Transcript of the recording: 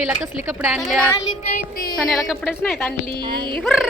कसली कपडे आणले? सण्याला कपडेच नाहीत आणली. हुर्र.